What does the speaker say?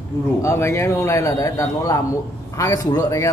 Đủ. Mấy anh em hôm nay là đấy đặt nó làm hai cái sủ lợn anh em.